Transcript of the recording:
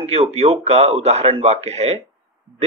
के उपयोग का उदाहरण वाक्य है।